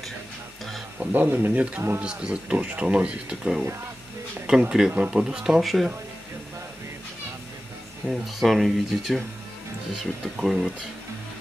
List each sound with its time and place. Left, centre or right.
0.9 s speech: right
1.3 s speech: right
2.0 s speech: right
2.5 s speech: right
2.9 s speech: centre
5.6 s speech: centre
8.1 s speech: centre